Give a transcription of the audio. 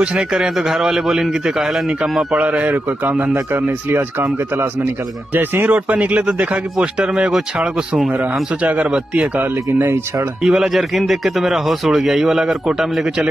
कुछ नहीं करे तो घर वाले बोले कि ते काहेला निकम्मा पड़ा रहे, कोई काम धंधा करने, इसलिए आज काम के तलाश में निकल गए। जैसे ही रोड पर निकले तो देखा कि पोस्टर में एगो छड़ को सूंघ रहा। हम सोचा अगरबत्ती है का, लेकिन नहीं, छड़। ये वाला जर्किन देख के तो मेरा होश उड़ गया। ये वाला अगर कोटा में लेके चले।